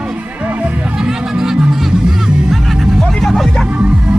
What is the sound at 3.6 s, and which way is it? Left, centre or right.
Music, right.